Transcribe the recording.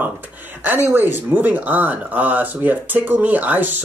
Anyways, moving on. So we have Tickle Me, I